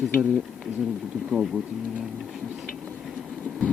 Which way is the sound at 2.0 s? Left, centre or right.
Centre.